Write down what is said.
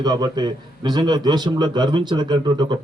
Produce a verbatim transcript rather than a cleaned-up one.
కాబట్టి నిజంగా దేశంలో గర్వించదగ్గటువంటి ఒక.